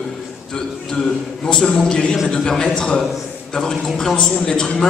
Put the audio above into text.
Non seulement de guérir, mais de permettre d'avoir une compréhension de l'être humain.